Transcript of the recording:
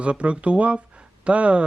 Запроектував та